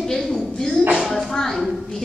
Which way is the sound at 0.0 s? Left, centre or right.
Centre.